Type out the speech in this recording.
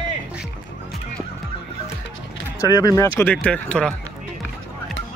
चलिए अभी मैच को देखते हैं थोड़ा।